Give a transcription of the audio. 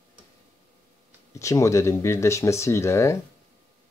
İki modelin birleşmesiyle.